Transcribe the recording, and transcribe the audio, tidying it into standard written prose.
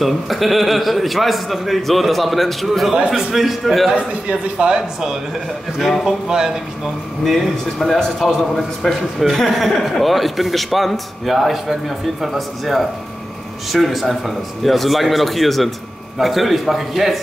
Ich weiß es noch nicht. So, das Abonnenten. Du rufst mich. Er weiß nicht, wie er sich verhalten soll. In dem Punkt war er nämlich noch nie. Nee, es ist mein erstes 1000 Abonnenten-Special. Oh, ich bin gespannt. Ja, ich werde mir auf jeden Fall was sehr Schönes einfallen lassen. Ja, solange wir noch hier sind. Natürlich, mache ich jetzt.